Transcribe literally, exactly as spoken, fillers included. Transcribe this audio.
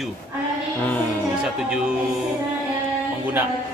Hmm. Bisa tujuh pengguna.